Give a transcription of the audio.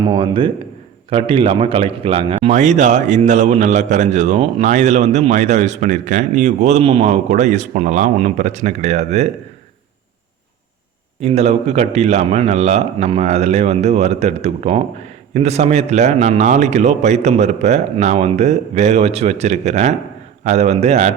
நம்ம வந்து கட்டி இல்லாமல் கலக்கிக்கலாங்க. மைதா இந்தளவு நல்லா கரைஞ்சதும் நான் இதில் வந்து மைதா யூஸ் பண்ணியிருக்கேன். நீங்கள் கோதுமை மாவு கூட யூஸ் பண்ணலாம், ஒன்றும் பிரச்சனை கிடையாது. இந்த அளவுக்கு கட்டி இல்லாமல் நல்லா நம்ம அதிலே வந்து வறுத்து எடுத்துக்கிட்டோம். இந்த சமயத்தில் நான் 4 கிலோ பைத்தம்பருப்பை நான் வந்து வேக வச்சு வச்சுருக்கிறேன். அதை வந்து ஆட்